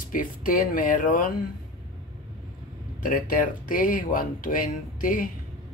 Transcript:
15 meron. 330, 120.